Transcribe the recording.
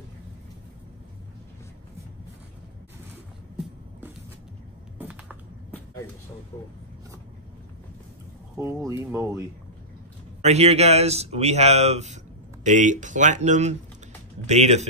So cool. Holy moly. Right here, guys, we have a platinum betta fish.